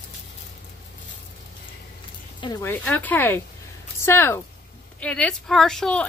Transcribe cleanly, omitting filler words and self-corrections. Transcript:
Anyway, okay. So, it is partial.